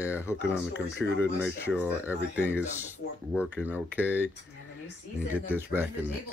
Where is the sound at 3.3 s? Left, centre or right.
Centre.